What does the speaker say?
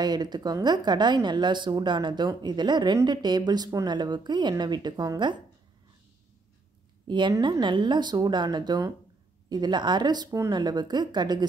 எடுத்துக்கோங்க. கடாய் நல்லா சூடானதும் இதில் 2 டேபிள் ஸ்பூன் அளவுக்கு எண்ணெய் விட்டுக்கோங்க. எண்ணெய் நல்லா சூடானதும் இதில் அரை ஸ்பூன் அளவுக்கு கடுகு.